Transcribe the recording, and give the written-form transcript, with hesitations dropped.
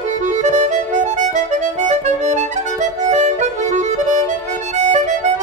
(no speech)